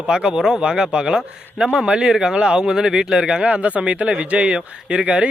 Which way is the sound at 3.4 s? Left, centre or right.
Right.